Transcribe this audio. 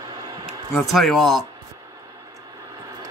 And I'll tell you what,